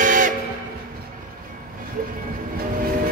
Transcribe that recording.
(no speech)